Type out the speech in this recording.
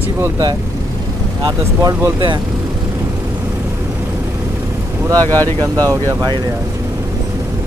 बोलता है, यहाँ तो स्पॉट बोलते हैं। पूरा गाड़ी गंदा हो गया भाई रे यार।